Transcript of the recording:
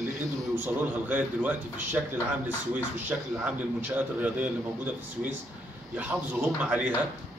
اللي قدروا يوصلوا لها لغاية دلوقتي في الشكل العام للسويس والشكل العام للمنشآت الرياضية اللي موجودة في السويس، يحافظوا هم عليها.